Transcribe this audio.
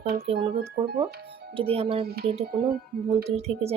সকলকে অনুরোধ করব, যদি আমার ভিডিওতে কোনো ভুল ত্রুটি থেকে যায়।